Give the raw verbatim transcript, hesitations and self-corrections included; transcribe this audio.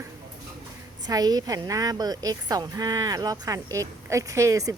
ใช้แผ่นหน้าเบอร์ เอ็กซ์ ยี่สิบห้า รอบคัน X เอ้ย เค สิบ